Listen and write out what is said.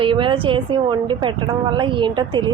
పొయ్యి మీద చేసి వండి పెట్టడం వల్ల ఏంటో తెలియదు.